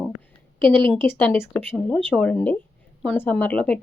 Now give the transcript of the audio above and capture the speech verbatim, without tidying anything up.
కింద లింక్ ఇస్తాను డిస్క్రిప్షన్లో, చూడండి. మొన్న సమ్మర్లో పెట్టాను.